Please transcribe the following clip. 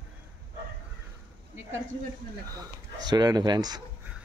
చూడండి ఫ్రెండ్స్.